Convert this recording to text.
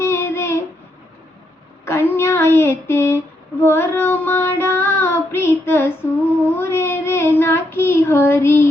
રે. કન્યાએ તે વરમાળા પ્રીત સુરે રે નાખી હરી.